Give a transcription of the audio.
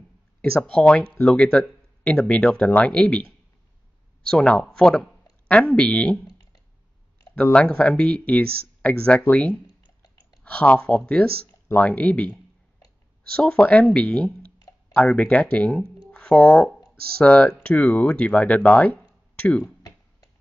is a point located in the middle of the line AB. So now for the MB, the length of MB is exactly half of this line AB. So for MB, I will be getting 4 surd 2 divided by 2.